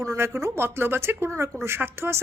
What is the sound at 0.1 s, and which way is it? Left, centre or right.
A woman's voice, right.